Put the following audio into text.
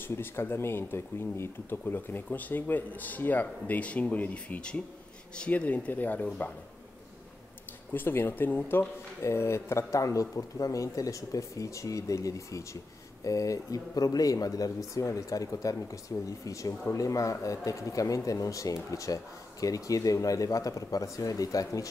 Surriscaldamento e quindi tutto quello che ne consegue sia dei singoli edifici sia delle intere aree urbane. Questo viene ottenuto trattando opportunamente le superfici degli edifici. Il problema della riduzione del carico termico estivo degli edifici è un problema tecnicamente non semplice, che richiede una elevata preparazione dei tecnici.